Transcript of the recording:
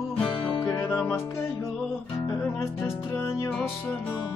No queda más que yo en este extraño salón.